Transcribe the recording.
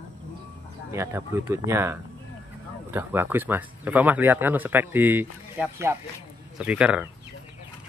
Ini ada Bluetoothnya. Udah bagus, Mas. Coba Mas lihat kan spek di Siap, siap. Speaker.